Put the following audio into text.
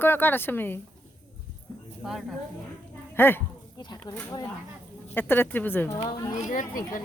কটার সময়? হ্যাঁ, এত রাত্রি পুজো।